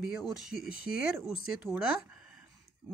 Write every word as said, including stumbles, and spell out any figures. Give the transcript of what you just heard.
है और शेर उससे थोड़ा।